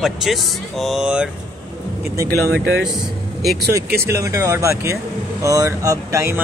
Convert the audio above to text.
25 और कितने kilometres, 121 kilometre और बाकी है। और अब टाइम।